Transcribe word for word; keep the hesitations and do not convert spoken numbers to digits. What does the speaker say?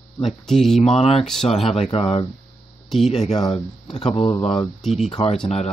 Like D D Monarchs, so I'd have like a D like a, a couple of uh, D D cards, and I'd